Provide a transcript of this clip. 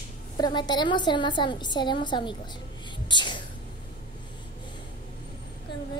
Prometeremos seremos amigos.